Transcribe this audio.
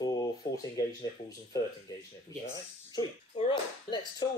For 14 gauge nipples and 13 gauge nipples, Yes. Right? Sweet. All right, next tool.